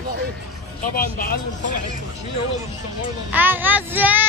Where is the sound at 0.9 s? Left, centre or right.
Left.